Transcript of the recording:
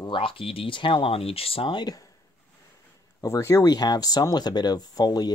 Rocky detail on each side. Over here we have some with a bit of foliage.